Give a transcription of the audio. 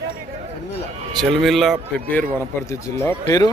చెల్మిల్ల, పెబ్బేరు, వనపర్తి జిల్లా. పేరు?